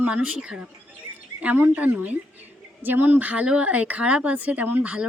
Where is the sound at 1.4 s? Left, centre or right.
Right.